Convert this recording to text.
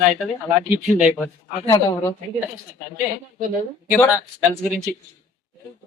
అవుతుంది, అలాగే కింద అయిపోతుంది. అంతే అంటావు బ్రో. అంతే. ఇంకేమన్నా గర్ల్స్ గురించి?